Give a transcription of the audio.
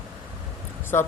Sat.